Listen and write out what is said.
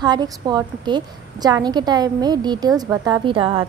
हर एक स्पॉट के जाने के टाइम में डिटेल्स बता भी रहा।